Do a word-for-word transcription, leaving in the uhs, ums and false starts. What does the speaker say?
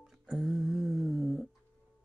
Uh,